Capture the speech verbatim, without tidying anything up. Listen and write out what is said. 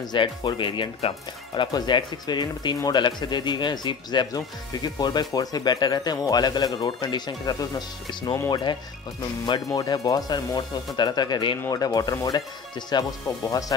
Z four variant का। और आपको Z six variant में तीन मोड अलग से दे दिए गए हैं, zip, Zeb, zoom, क्योंकि four by four से बेटर रहते हैं वो अलग अलग रोड कंडीशन के हिसाब से। उसमें स्नो मोड है, उसमें मड मोड है, बहुत सारे मोड्स हैं, उसमें तरह तरह के रेन मोड है, वाटर मोड है, जिससे आप उसको बहुत सारे।